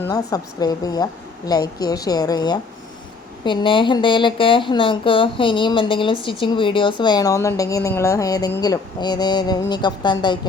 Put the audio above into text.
Subscribe ചെയ്യുക, like ചെയ്യുക, share ചെയ്യുക. പിന്നെ എന്തെങ്കിലുമൊക്കെ നിങ്ങൾക്ക് ഇനിയും എന്തെങ്കിലും സ്റ്റിച്ചിങ് വീഡിയോസ് വേണമെന്നുണ്ടെങ്കിൽ നിങ്ങൾ ഏതെങ്കിലും ഇനി കഫ്താൻ തയ്ക്കണം.